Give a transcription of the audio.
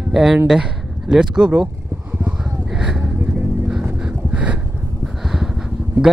And let's go bro.